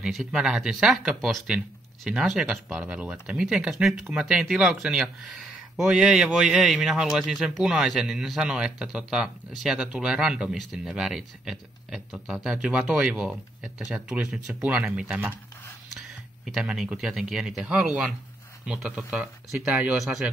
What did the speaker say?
Niin sit mä lähetin sähköpostin sinne asiakaspalveluun, että mitenkäs nyt, kun mä tein tilauksen ja voi ei ja voi ei, minä haluaisin sen punaisen, niin ne sanoi, että sieltä tulee randomisti ne värit, että täytyy vaan toivoa, että sieltä tulisi nyt se punainen, mitä mä niinku tietenkin eniten haluan, mutta sitä ei olisi.